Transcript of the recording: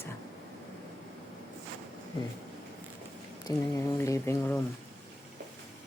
Tingnan niyo yung living room.